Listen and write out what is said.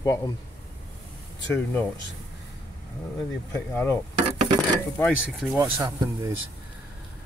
Bottom two nuts. I don't know whether you pick that up, but basically what's happened is